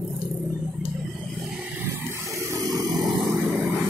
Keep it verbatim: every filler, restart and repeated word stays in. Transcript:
(no speech)